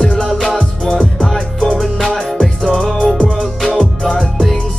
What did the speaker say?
Till I lost one eye for an eye makes the whole world go blind. Things.